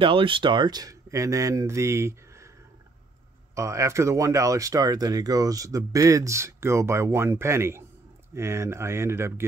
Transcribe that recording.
Dollar start, and then the after the $1 start, then it goes, the bids go by 1 penny, and I ended up